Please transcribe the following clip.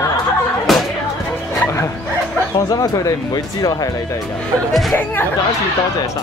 放心啦，佢哋唔會知道係你哋嘅。再一次多謝晒。